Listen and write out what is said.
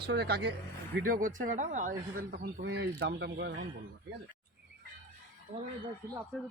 যে কাকে ভিডিও করছে ম্যাডাম, এসে তাহলে তখন তুমি এই দাম টাম করে তখন বলবো, ঠিক আছে? তোমাদের ছিল আছে।